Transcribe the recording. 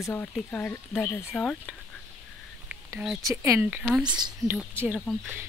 এক্সোটিকার the resort, এটা হচ্ছে entrance, ঢুকছি এরকম।